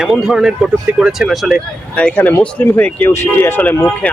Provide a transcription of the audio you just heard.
এমন ধরনের কটূক্তি করেছেন, আসলে এখানে মুসলিম হয়ে কেউ সেটি আসলে মুখে।